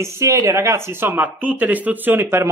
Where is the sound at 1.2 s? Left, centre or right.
Right.